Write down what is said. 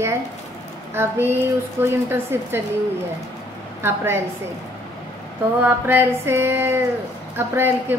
है। अभी उसको इंटर्नशिप चली हुई है अप्रैल से, तो अप्रैल के।